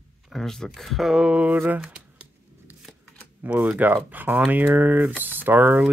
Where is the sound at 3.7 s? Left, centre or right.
Right.